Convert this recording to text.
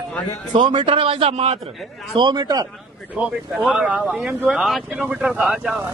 100 metre है भाई साहब, मात्र 100 मीटर। और नियम जो है 5 किलोमीटर का।